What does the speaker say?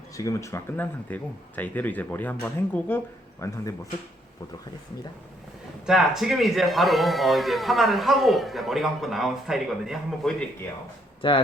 지금은 중화 끝난 상태고, 자, 이대로 이제 머리 한번 헹구고 완성된 모습 보도록 하겠습니다. 자, 지금 이제 바로 이제 파마를 하고 이제 머리 감고 나온 스타일이거든요. 한번 보여드릴게요. 자,